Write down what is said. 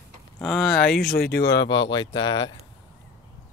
I usually do it about like that.